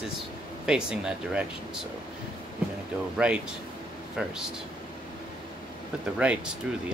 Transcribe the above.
Is facing that direction, so you're going to go right first. Put the right through the